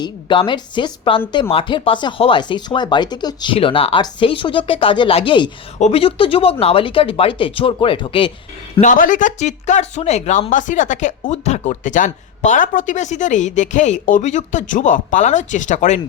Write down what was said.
গ্রামের শেষ প্রান্তে মাঠের পাশে হওয়ায় সেই সময় বাড়িতে কেউ ছিল না, আর সেই সুযোগকে কাজে লাগিয়েই অভিযুক্ত যুবক নাবালিকার বাড়িতে জোর করে ঢোকে। নাবালিকার চিৎকার শুনে গ্রামবাসীরা তাকে উদ্ধার করতে যান। পাড়া প্রতিবেশীদেরই দেখেই অভিযুক্ত যুবক পালানোর চেষ্টা করেন।